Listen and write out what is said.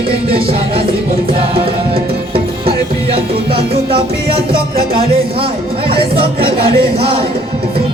কেঁদে সারা জীবন যায়। আরে পিয়া জুতা জুতা পিয়া চক্রা গাড়ে হায়, আরে চক্রা গাড়ে হায়।